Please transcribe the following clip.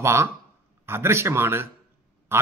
അവ അദൃശ്യമാണ്.